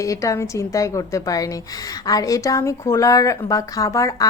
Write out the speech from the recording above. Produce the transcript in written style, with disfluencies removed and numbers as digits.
এটা আমি চিন্তাই করতে পারিনি। আর এটা আমি খোলার বা খাবার।